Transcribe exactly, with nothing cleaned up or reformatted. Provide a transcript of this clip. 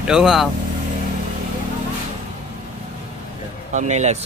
Đúng không? Hôm nay là.